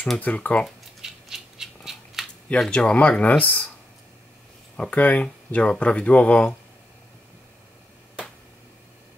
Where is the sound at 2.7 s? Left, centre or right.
Centre.